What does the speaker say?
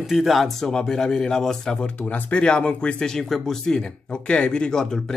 Entità, insomma, per avere la vostra fortuna. Speriamo in queste 5 bustine. Ok, vi ricordo il prezzo.